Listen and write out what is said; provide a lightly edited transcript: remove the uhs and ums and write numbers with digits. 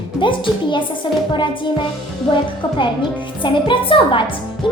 Bez GPS-a sobie poradzimy, bo jak Kopernik chcemy pracować. I